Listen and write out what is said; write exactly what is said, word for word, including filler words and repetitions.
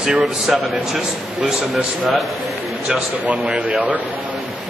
Zero to seven inches. Loosen this nut, adjust it one way or the other.